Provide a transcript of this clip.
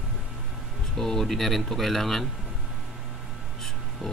So di na rin to kailangan. So